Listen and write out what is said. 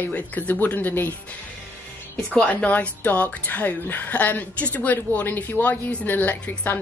With, because the wood underneath is quite a nice dark tone. Just a word of warning, if you are using an electric